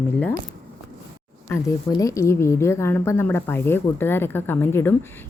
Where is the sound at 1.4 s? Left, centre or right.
Centre.